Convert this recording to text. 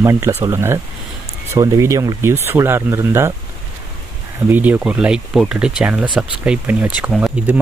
கமெண்ட்டில் சொல்லுங்கள். ஸோ இந்த வீடியோ உங்களுக்கு யூஸ்ஃபுல்லாக இருந்திருந்தால் வீடியோக்கு ஒரு லைக் போட்டுட்டு சேனலை சப்ஸ்கிரைப் பண்ணி வச்சுக்கோங்க. இது.